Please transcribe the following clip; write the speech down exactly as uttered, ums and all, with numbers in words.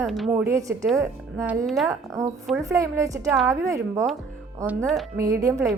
മൂടി വെച്ചിട്ട് നല്ല ഫുൾ ഫ്ലെയിമിൽ വെച്ചിട്ട് ആവി വരുമ്പോൾ ഒന്ന് മീഡിയം ഫ്ലെയിം.